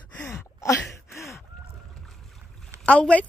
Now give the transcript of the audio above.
I'll wait.